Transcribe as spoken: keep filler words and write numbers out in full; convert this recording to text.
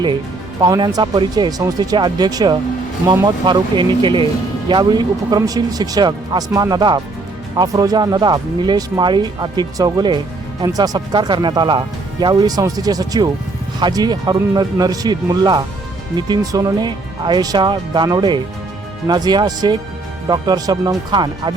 पाहुण्यांचा परिचय संस्थेचे अध्यक्ष मोहम्मद फारुख यांनी केले. यावेळी उपक्रमशील शिक्षक आसमा नदाफ, अफरोजा नदाफ, निलेश माळी, आतिक चौगुले यांचा सत्कार करण्यात आला. यावेळी संस्थेचे सचिव हाजी हारून नरशीद मुल्ला, नितीन सोनोने, आयेशा दानोडे, नाझिया शेख, डॉक्टर शबनम खान आदी.